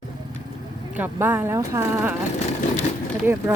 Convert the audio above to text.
กลับบ้านแล้วค่ะ เรียบร้อย